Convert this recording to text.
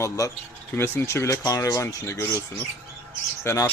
Kümesin içi bile kan revan içinde görüyorsunuz. Fena.